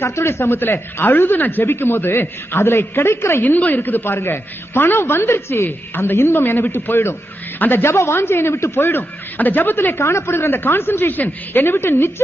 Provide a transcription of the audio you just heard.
கர்த்தருடைய சமூகத்துல அழுது நான் ஜெபிக்கும் போது அதுல கிடைக்கிற இன்பம் இருக்குது பாருங்க. பணம் வந்துருச்சு, அந்த இன்பம் என்னை விட்டு போயிடும். அந்த ஜப வாஞ்சை என்னை விட்டு போயிடும். அந்த ஜபத்திலே காணப்படுகிற அந்த கான்சென்ட்ரேஷன் என்னை விட்டு நிச்சயம்.